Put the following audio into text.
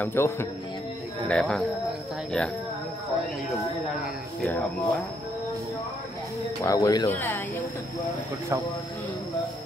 Ông chú đẹp ha. Dạ. Đầy đủ. Dạ. Ẩm quá. Quá quý luôn. Con sông.